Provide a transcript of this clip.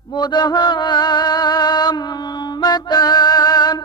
مدهامتان.